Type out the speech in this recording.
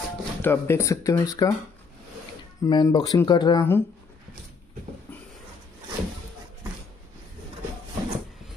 तो आप देख सकते हो इसका मैं अनबॉक्सिंग कर रहा हूँ।